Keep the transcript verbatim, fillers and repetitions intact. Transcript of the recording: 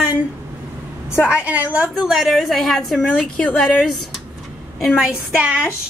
So I, and I love the letters. I had some really cute letters in my stash.